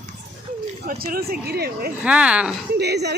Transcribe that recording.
मच्छरों से गिरे हुए। हाँ। ढेर सारे।